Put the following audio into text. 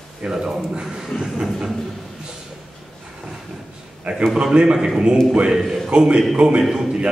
E la donna. È che è un problema che comunque, come tutti gli